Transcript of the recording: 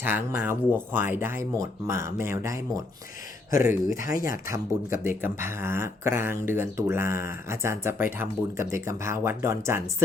ช้างม้าวัวควายได้หมด หมาแมวได้หมด หรือถ้าอยากทำบุญกับเด็กกำพร้ากลางเดือนตุลาอาจารย์จะไปทำบุญกับเด็กกำพร้าวัดดอนจันทร์